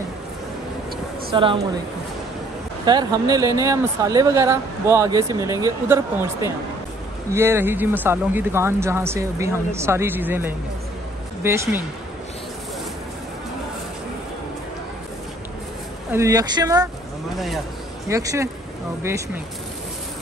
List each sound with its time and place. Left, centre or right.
1.3 s speech: centre
2.8 s speech: centre
16.1 s speech: centre
18.0 s speech: centre